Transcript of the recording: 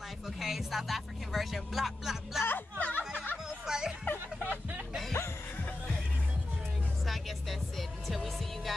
Life, okay? South African version. Blah, blah, blah. Fire, fire. So I guess that's it. Until we see you guys.